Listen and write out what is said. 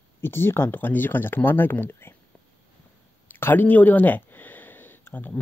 1時間とか2時間じゃ止まんないと思うんだよね。仮に俺がね、